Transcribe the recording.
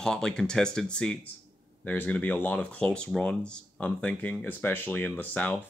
Hotly contested seats. There's going to be a lot of close runs, I'm thinking, especially in the South.